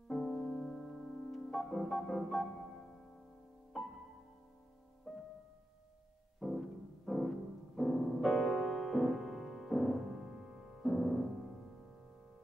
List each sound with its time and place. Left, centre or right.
0.1 s piano: centre
5.1 s music: centre
6.4 s music: centre